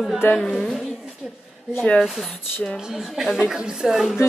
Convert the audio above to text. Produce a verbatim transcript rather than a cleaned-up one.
D'amis qui euh, se soutiennent avec.